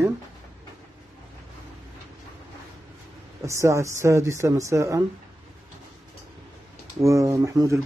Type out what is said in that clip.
الساعة 6 مساء، ومحمود.